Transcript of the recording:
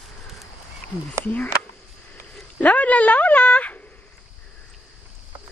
Can you see her? Lola, Lola!